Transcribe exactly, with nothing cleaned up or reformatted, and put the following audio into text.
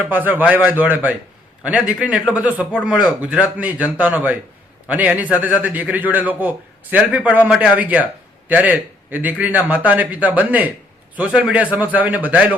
પાછળ Y Y દોડે ભાઈ. અને આ દીકરીને એટલો બધો સપોર્ટ મળ્યો ગુજરાતની જનતાનો ભાઈ. અને એની સાથે સાથે દીકરી જોડે લોકો સેલ્ફી પડવા માટે આવી ગયા, ત્યારે એ દીકરીના માતા અને પિતા બંને સોશિયલ મીડિયા સમક્ષ આવીને બધાય લોકો.